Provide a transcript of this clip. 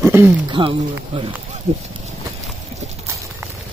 Kamu.